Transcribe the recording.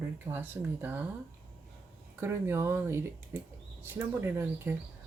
이렇게 왔습니다. 그러면 지난번에는 이렇게.